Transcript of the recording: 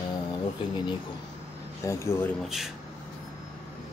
Working in eco. Thank you very much.